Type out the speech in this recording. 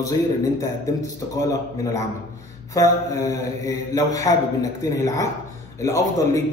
نظير ان انت قدمت استقالة من العمل. فلو حابب انك تنهي العقد، الأفضل ليك.